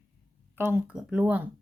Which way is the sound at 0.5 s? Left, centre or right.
Centre.